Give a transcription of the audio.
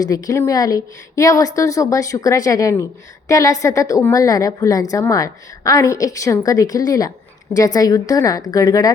देखील मिळाले. या वस्तूंसोबत शुक्राचार्यांनी त्याला सतत उमलणाऱ्या फुलांचा माळ आणि एक शंख देखील दिला, ज्याचा युद्धनाद गडगडाट.